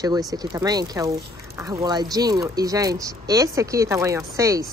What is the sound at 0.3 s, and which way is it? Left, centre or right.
Speech, centre.